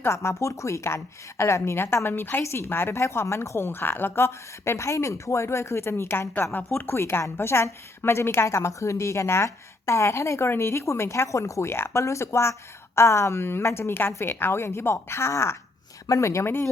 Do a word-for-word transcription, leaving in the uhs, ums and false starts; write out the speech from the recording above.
กลับมาพูดคุยกันอะไรแบบนี้นะ แต่มันมีไพ่สี่ไม้เป็นไพ่ความมั่นคงค่ะ แล้วก็เป็นไพ่หนึ่งถ้วยด้วย คือจะมีการกลับมาพูดคุยกัน เพราะฉะนั้นมันจะมีการกลับมาคืนดีกันนะ แต่ถ้าในกรณีที่คุณเป็นแค่คนคุยอะเปิ้ลรู้สึกว่า มันจะมีการ fade out อย่างที่บอกถ้า มันเหมือนยังไม่ได้